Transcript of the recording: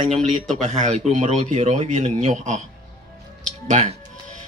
ខ្ញុំលាតទុកឲ្យហើយ ព្រោះ100%វានឹងញាស់អស់បាទ។